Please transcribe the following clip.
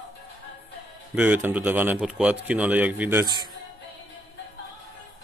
Były tam dodawane podkładki, no ale jak widać,